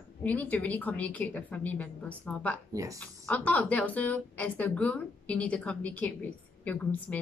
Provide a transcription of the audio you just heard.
You need to really communicate with the family members lor. But on top of that also, as the groom, you need to communicate with your groomsmen.